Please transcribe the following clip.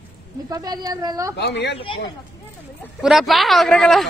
Mi papi dio el reloj. Pura paja, creo que la...